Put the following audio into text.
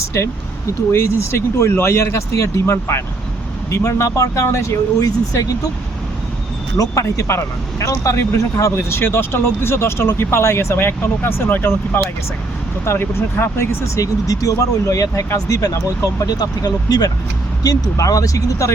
Time, কিন্তু ওই এজেন্সিটা কিন্তু ওই লয়ারের কাছ থেকে ডিমান্ড পায় না। ডিমান্ড না পাওয়ার কারণে সে ওই এজেন্সিটা কিন্তু লোক পাঠাইতে পারে না, কারণ তার রেপুটেশন খারাপ হয়ে গেছে। সে 10টা লোক দিছে, 10টা লোকই পালাই গেছে, বা একটা লোক আছে 9টা লোকই পালাই গেছে। তো তার রেপুটেশন খারাপ হয়ে গেছে, সে কিন্তু দ্বিতীয়বার ওই লয়ার থেকে কাজ দিবে না বা ওই কোম্পানিও তার থেকে লোক নিবে না। কিন্তু বাংলাদেশে কিন্তু তার